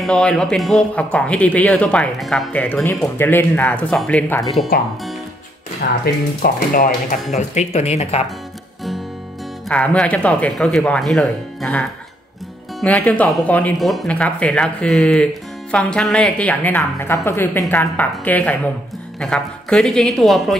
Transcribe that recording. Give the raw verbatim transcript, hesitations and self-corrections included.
Android หรือว่าเป็นพวกกล่อง HD Player ทั่วไปนะครับ แต่ตัวนี้ผมจะเล่นทดสอบเล่นผ่านที่ตัวกล่อง อ่าเป็นกล่อง Android นะครับ Android Stick ตัวนี้นะครับ อ่าเมื่อเชื่อมต่อเสร็จก็คือประมาณนี้เลยนะฮะ เมื่อเชื่อมต่ออุปกรณ์ Input นะครับ เสร็จแล้วคือฟังก์ชันแรกที่อยากแนะนำนะครับ ก็คือเป็นการปรับแก้ไขมุมนะครับ คือที่จริงตัวโปร